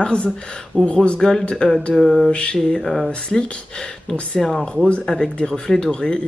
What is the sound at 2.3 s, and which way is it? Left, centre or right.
Speech, centre.